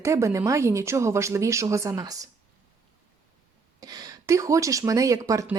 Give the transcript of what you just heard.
Тебе немає нічого важливішого за нас. Ти хочеш мене як партнера.